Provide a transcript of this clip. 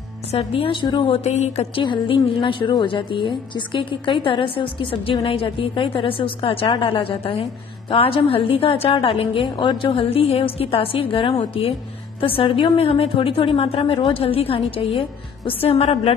सर्दियां शुरू होते ही कच्ची हल्दी मिलना शुरू हो जाती है, जिसके कि कई तरह से उसकी सब्जी बनाई जाती है, कई तरह से उसका अचार डाला जाता है। तो आज हम हल्दी का अचार डालेंगे और जो हल्दी है उसकी तासीर गर्म होती है, तो सर्दियों में हमें थोड़ी थोड़ी मात्रा में रोज हल्दी खानी चाहिए, उससे हमारा ब्लड